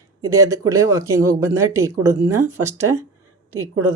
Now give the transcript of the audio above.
ಇದು ಎದ್ದ ಕೂಡಲೇ ವಾಕಿಂಗ್ ಹೋಗಿ ಬಂದ ಟೀ ಕುಡೋದನ್ನ ಫಸ್ಟ್ ಟೀ ಕುಡೋದು.